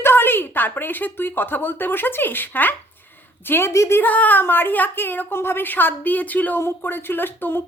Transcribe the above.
হলি, তারপরে এসে তুই কথা বলতে বসেছিস। হ্যাঁ, যে দিদিরা মারিয়াকে এরকমভাবে সাথ দিয়েছিল, অমুক করেছিল তমুক।